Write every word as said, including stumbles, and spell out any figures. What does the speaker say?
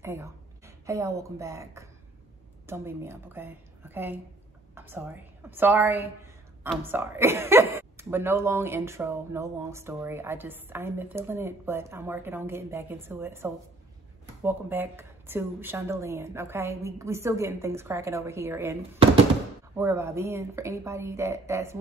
Hey y'all. Hey y'all, welcome back. Don't beat me up, okay? Okay? I'm sorry. I'm sorry. I'm sorry. But no long intro, no long story. I just, I ain't been feeling it, but I'm working on getting back into it. So welcome back to Shondaland, okay? We, we still getting things cracking over here, and where have I been? For anybody that, that's